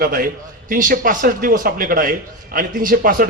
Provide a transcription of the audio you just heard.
आहे. 365 दिवस आपल्याकडे आहे आणि 365.